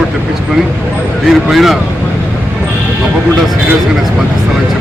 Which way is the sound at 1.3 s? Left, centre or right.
Centre.